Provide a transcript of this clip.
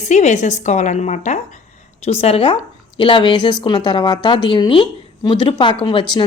వేసేసుకోవాలన్నమాట. చూసారుగా, ఇలా వేసేసుకున్న తర్వాత దీనిని ముదురు పాకం వచ్చిన.